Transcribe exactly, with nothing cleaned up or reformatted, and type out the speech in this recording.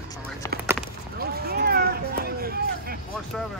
Four seven.